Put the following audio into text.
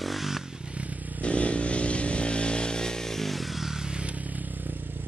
(no speech)